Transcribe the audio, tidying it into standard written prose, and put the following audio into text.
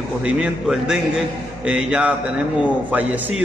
Corregimiento del dengue, ya tenemos fallecidos.